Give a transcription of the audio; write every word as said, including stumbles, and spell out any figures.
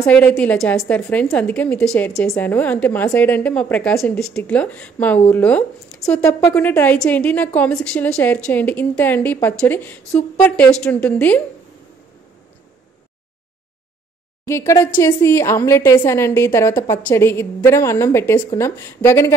Side అయితే ఇలా చేస్తారు ఫ్రెండ్స్, అందుకే మీతో షేర్ చేశాను. అంటే మా సైడ్ అంటే మా ప్రకాశం డిస్టిక్లో మా ఊర్లో. సో తప్పకుండా ట్రై చేయండి, నాకు కామెంట్ సెక్షన్లో షేర్ చేయండి. ఇంతే అండి, ఈ పచ్చడి సూపర్ టేస్ట్ ఉంటుంది. ఇక్కడ వచ్చేసి ఆమ్లెట్ వేసానండి, తర్వాత పచ్చడి, ఇద్దరం అన్నం పెట్టేసుకున్నాం. గగన్.